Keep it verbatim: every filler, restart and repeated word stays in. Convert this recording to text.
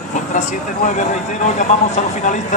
Contra siete nueve, reitero, llamamos a los finalistas.